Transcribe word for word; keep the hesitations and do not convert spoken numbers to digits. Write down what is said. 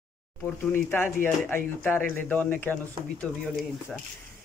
Opportunità di aiutare le donne che hanno subito violenza.